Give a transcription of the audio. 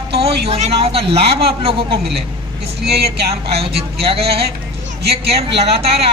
तो योजनाओं का लाभ आप लोगों को मिले, इसलिए ये कैंप आयोजित किया गया है। ये कैंप लगातार।